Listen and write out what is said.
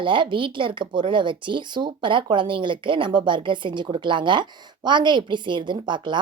வீட்டில் இருக்க பொருளை வச்சு சூப்பராக குழந்தைங்களுக்கு நம்ம பர்கர் செஞ்சு கொடுக்கலாங்க. வாங்க எப்படி செய்யுதுன்னு பார்க்கலாம்.